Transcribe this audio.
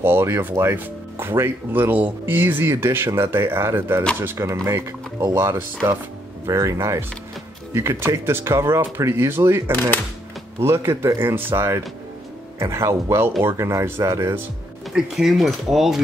Quality of life. Great little easy addition that they added that is just gonna make a lot of stuff very nice. You could take this cover off pretty easily and then look at the inside and how well organized that is. It came with all